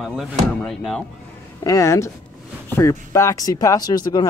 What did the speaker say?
My living room right now. And for your backseat passengers, they're going to